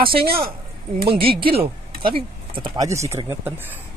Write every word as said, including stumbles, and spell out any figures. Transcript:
A C-nya menggigil loh, tapi tetap aja sih keringetan.